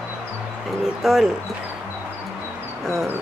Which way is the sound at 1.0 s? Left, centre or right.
Centre.